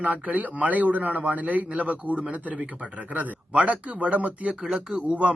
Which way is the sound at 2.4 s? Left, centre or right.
Right.